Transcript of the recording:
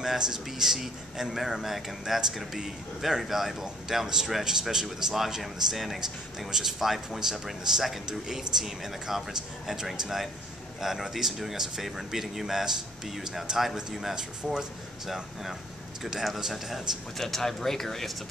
UMass is BC and Merrimack, and that's going to be very valuable down the stretch, especially with this logjam in the standings. I think it was just 5 points separating the second through eighth team in the conference entering tonight. Northeastern doing us a favor and beating UMass. BU is now tied with UMass for fourth, so, you know, it's good to have those head-to-heads. With that tiebreaker, if the